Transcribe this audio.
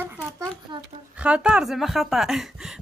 خطر خطر. خطر زعما خطأ.